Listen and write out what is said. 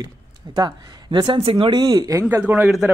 ಆಯಿತಾ? In the sense ಈಗ ನೋಡಿ ಹೆಂಗೆ ಕಲ್ತ್ಕೊಂಡು ಹೋಗಿರ್ತಾರೆ.